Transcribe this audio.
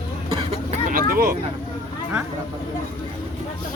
আর দেবো? হ্যাঁ।